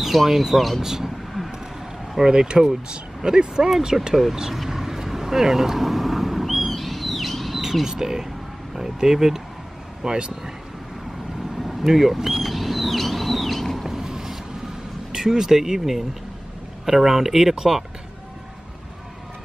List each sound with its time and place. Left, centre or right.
0.0 s speech: centre
0.8 s speech: centre
2.2 s speech: right
4.6 s vehicle: centre
7.8 s speech: centre
11.5 s a sound: centre
13.8 s a sound: centre
15.1 s speech: centre